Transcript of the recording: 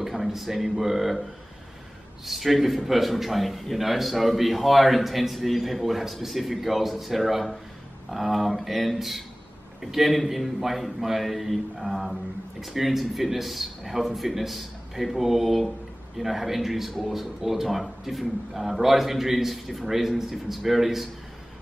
Coming to see me were strictly for personal training, you know, so it'd be higher intensity, people would have specific goals, etc. And again, in my experience in fitness, health and fitness, people, you know, have injuries all the time, different varieties of injuries, different reasons, different severities.